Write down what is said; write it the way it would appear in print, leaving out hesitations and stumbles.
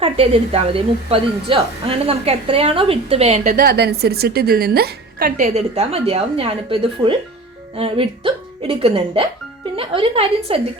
Cut ചെയ്തെടുത്താൽ മതി. 30 ഇഞ്ചോ അങ്ങനെ നമുക്ക് എത്രയാണോ വിഡ്ത്ത് വേണ്ടത് അതനുസരിച്ചിട്ട് ഇതിൽ നിന്ന് കട്ട് ചെയ്തെടുത്താൽ മതിയാവും. ഞാനിപ്പോൾ ഇത് ഫുൾ വിഡ്ത്തും എടുക്കുന്നുണ്ട്. പിന്നെ ഒരു കാര്യം ശ്രദ്ധിക്കുക.